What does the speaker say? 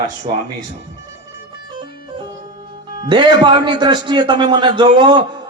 સ્વામી છો. દેહ ભાવની દ્રષ્ટિએ તમે મને જોવો.